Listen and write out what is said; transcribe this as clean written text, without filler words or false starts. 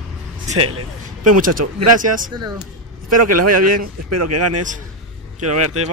Excelente. Pues muchacho, gracias. Hasta luego. Espero que les vaya bien, espero que ganes. Quiero verte.